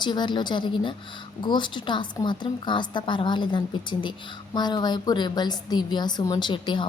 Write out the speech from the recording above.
చివర్లో జరిగిన ghost task మాత్రం కాస్త పర్వాలేదనిపించింది. మరోవైపు రెబల్స్ దివ్య, సుమన్ శెట్టి.